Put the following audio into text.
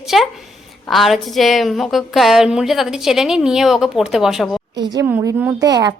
আর হচ্ছে যে ওকে মুড়িটা তাড়াতাড়ি চেলে নিয়ে ওকে পড়তে বসাবো। এই যে মুড়ির মধ্যে এত